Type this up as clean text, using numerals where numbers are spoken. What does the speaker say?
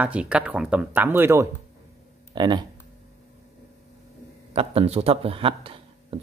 Chỉ cắt khoảng tầm 80 thôi. Đây này. Cắt tần số thấp H.